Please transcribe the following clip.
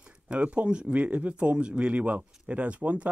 Now it performs really well. It has